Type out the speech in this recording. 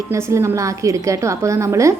തിക്നെസ്സിൽ നമ്മൾ ആക്കി എടുക്കുക കേട്ടോ. അപ്പോൾ നമ്മൾ